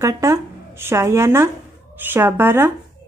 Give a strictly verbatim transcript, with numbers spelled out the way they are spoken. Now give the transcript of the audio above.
ಶಯನ, ಶಬರ.